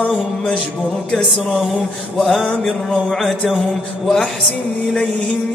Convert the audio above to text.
اللهم اجبر كسرهم وآمن روعتهم وأحسن إليهم.